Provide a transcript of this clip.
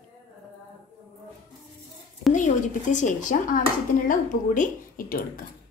ഒന്ന് യോജിപ്പിച്ച ശേഷം ആവശ്യത്തിനുള്ള ഉപ്പ് കൂടി ഇട്ട് കൊടുക്കുക.